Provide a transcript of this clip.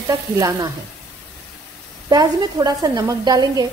तक हिलाना है। प्याज में थोड़ा सा नमक डालेंगे।